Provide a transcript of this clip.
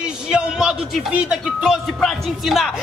Religião, modo de vida que trouxe pra te ensinar.